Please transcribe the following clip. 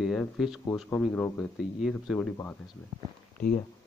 हैं, fish cost को हम इग्नोर करते हैं, ये सबसे बड़ी बात है इसमें, ठीक है।